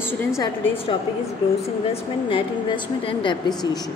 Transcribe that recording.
Students, our today's topic is gross investment, net investment and depreciation.